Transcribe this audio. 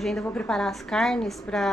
Ainda vou preparar as carnes pra